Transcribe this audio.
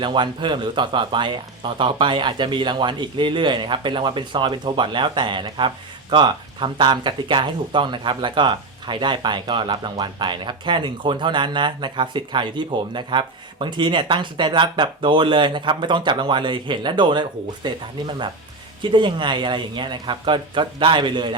รางวัลเพิ่มหรือต่อต่อไปต่อต่อไปอาจจะมีรางวัลอีกเรื่อยๆนะครับเป็นรางวัลเป็นซอยเป็นโทบอทแล้วแต่นะครับ ก็ทำตามกติกาให้ถูกต้องนะครับ แล้วก็ใครได้ไปก็รับรางวัลไปนะครับ แค่ 1 คนเท่านั้นนะครับสิทธิ์ขาดอยู่ที่ผมนะครับ บางทีเนี่ยตั้ง status แบบโดนเลยนะครับ ไม่ต้องจับรางวัลเลยเห็นแล้วโดนเลยโอ้โห status นี่มันแบบคิดได้ยังไงอะไรอย่างเงี้ยนะครับ ก็ได้ไปเลยนะ